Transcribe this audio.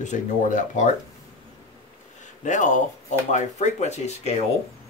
Just ignore that part. Now, on my frequency scale,